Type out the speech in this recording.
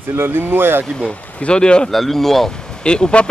Sé lalin nwè-a ki bon. Kisa ou di a? La lune noire. É ou pa